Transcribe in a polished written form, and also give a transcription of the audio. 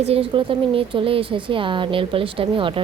এই জিনিসগুলো তো আমি নিয়ে চলে এসেছি, আর নেল পালিশটা আমি অর্ডার।